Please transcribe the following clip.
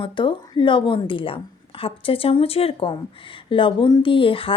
মতো লবণ দিলাম, হাফ চা চামচের কম লবণ দিয়ে।